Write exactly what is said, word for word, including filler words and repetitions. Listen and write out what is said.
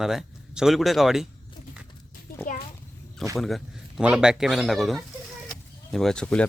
आहे. सगळी कुठे आहे कवाडी? ठीक आहे. ओपन कर. तुम्हाला बॅक कॅमेरा दाखवतो. हे बघा, चकुली.